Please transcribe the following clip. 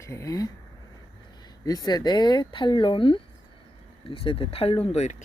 이렇게 1세대 탈론, 1세대 탈론도 이렇게.